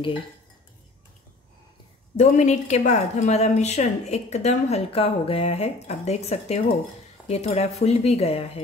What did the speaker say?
2 minute के बाद हमारा मिश्रण एकदम हल्का हो गया है। आप देख सकते हो ये थोड़ा फूल भी गया है।